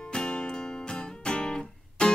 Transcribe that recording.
(no speech)